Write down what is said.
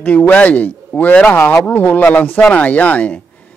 Waayey weeraha habluhu lalansanayaane.